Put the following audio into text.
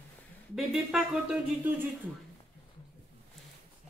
Bébé pas content du tout, du tout.